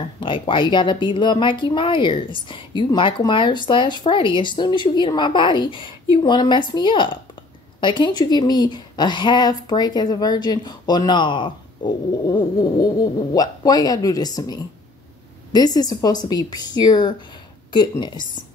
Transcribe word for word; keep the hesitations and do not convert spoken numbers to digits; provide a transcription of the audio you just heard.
Like, why you gotta be little Mikey Myers? You Michael Myers slash Freddy. As soon as you get in my body, you wanna mess me up. Like, can't you give me a half break as a virgin? Or nah? What, why y'all do this to me? This is supposed to be pure goodness.